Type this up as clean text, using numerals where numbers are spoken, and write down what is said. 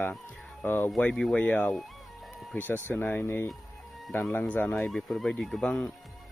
YBY आव फैसा सोनानै दानलांजानाय बेफोरबायदि गोबां।